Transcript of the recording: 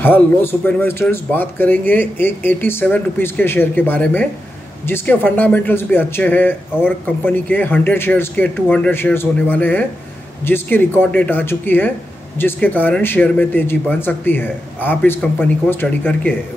Hello super investors, बात करेंगे एक 87 रुपीज़ के शेयर के बारे में जिसके फंडामेंटल्स भी अच्छे हैं और कंपनी के 100 शेयर्स के 200 शेयर्स होने वाले हैं, जिसकी रिकॉर्ड डेट आ चुकी है, जिसके कारण शेयर में तेज़ी बन सकती है। आप इस कंपनी को स्टडी करके।